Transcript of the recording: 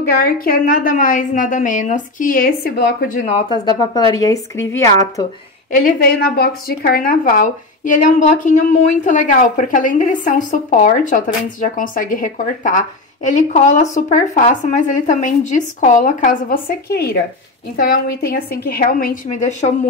Lugar que é nada mais, nada menos que esse bloco de notas da papelaria Escriviatto. Ele veio na box de carnaval e ele é um bloquinho muito legal, porque além dele ser um suporte, ó, tá vendo? Você já consegue recortar. Ele cola super fácil, mas ele também descola caso você queira. Então é um item assim que realmente me deixou muito